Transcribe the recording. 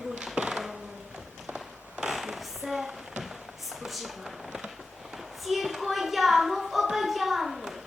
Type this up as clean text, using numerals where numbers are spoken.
Йдуть по І все спочиває. Тільки я, мов окаянний.